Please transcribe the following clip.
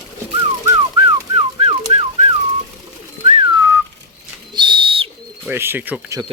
Bu eşek çok çatı.